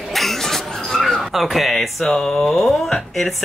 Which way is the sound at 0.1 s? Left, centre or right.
Centre.